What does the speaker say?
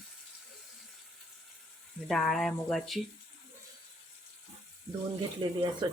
डाळ आहे मुगाची, धुवून घेतलेली आहे स्वच्छ.